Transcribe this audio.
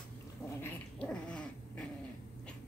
(no speech)